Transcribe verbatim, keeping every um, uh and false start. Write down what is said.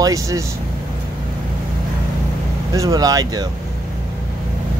Places. This is what I do.